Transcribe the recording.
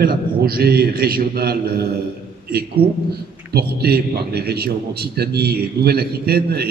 À projet régional éco porté par les régions Occitanie et Nouvelle-Aquitaine.